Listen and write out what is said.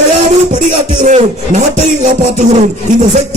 ஓயாமல் படிகாட்டுகிறோம், நாட்டையும் காப்பாற்றுகிறோம். இந்த சக்தி.